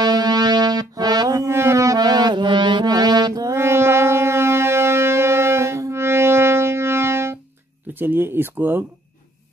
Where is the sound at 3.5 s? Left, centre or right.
Right.